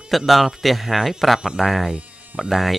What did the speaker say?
ទៅដល់ផ្ទះហើយប្រាប់ម្ដាយ ម្ដាយ។